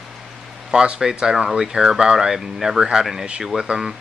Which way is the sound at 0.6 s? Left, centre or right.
Right.